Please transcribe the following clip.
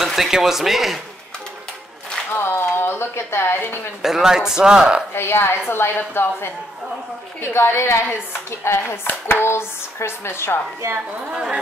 Think it was me. Oh, look at that. I didn't even. It lights up. Yeah, it's a light up dolphin. Oh, how cute. He got it at his school's Christmas shop. Yeah.